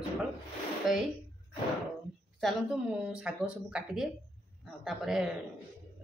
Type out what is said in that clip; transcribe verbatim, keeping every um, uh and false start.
ସକାଳୁ। ତ ଏଇ ଆଉ ଚାଲନ୍ତୁ, ମୁଁ ଶାଗ ସବୁ କାଟିଦିଏ, ଆଉ ତାପରେ।